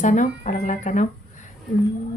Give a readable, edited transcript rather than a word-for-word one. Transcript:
ซะเนาะเอาหลักๆกันเนาะ